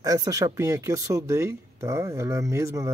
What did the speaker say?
Essa chapinha aqui eu soldei, tá? Ela é a mesma.